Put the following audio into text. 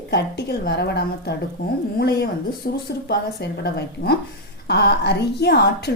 கட்டிகள் வரவிடாமல் தடுக்கும். மூளையை வந்து சுறுசுறுப்பாக செயல்பட வைக்கும். அரிய ஆற்றல்.